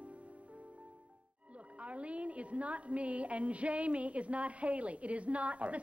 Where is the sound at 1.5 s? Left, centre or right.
Right.